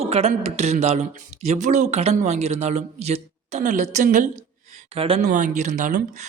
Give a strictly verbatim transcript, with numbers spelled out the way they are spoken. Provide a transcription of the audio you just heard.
கடன் பெற்றிருந்தாலும், எவ்வளவு கடன் வாங்கியிருந்தாலும், எத்தனை லட்சங்கள் கடன் வாங்கியிருந்தாலும்.